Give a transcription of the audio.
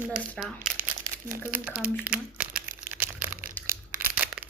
Bunda sıra. Bakalım kalmış mı?